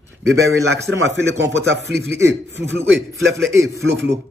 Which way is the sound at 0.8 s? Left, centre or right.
Right.